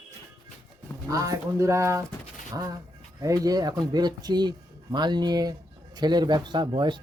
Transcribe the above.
আর বন্ধুরা, হ্যাঁ, এই যে এখন বেরোচ্ছি মাল নিয়ে, ছেলের ব্যবসা বয়স।